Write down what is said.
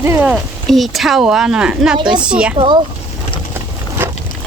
Ib tshau no noj tuav siav.